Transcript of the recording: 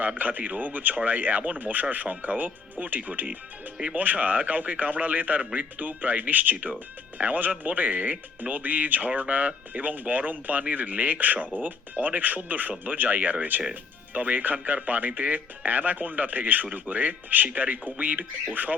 প্রাণঘাতী রোগ ছড়ায় এমন মশার সংখ্যাও কোটি কোটি। এই মশা কাউকে কামড়ালে তার মৃত্যু প্রায় নিশ্চিত। অ্যামাজন বনে নদী, ঝর্ণা এবং গরম পানির লেক সহ অনেক সুন্দর সুন্দর জায়গা রয়েছে। তবে এখানকার পানিতে অ্যানাকোন্ডা থেকে শুরু করে শিকারী কুমির ও সব